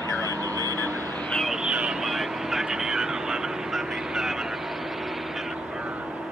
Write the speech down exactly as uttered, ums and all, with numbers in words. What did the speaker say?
Here I deleted. Now it's showing my second unit, eleven seventy-seven, in the third.